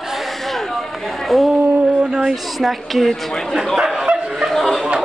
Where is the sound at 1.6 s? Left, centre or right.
Right.